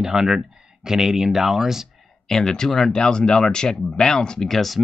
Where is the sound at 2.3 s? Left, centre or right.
Centre.